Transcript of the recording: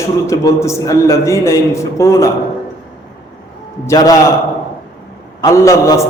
শুরুতে বলতেছেন আল্লাযীনা ইউনফিকুনা, যারা আল্লাহর রাস্তায়।